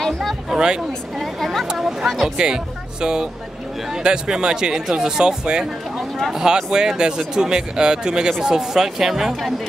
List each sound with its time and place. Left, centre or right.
0.0 s a sound: centre
0.5 s speech: centre
1.1 s a woman's voice: centre
2.3 s speech: right
5.9 s a sound: centre
6.4 s speech: centre